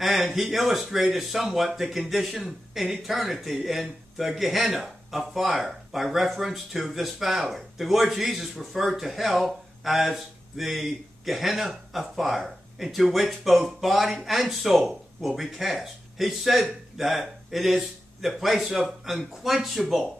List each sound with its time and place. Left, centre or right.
0.0 s speech: centre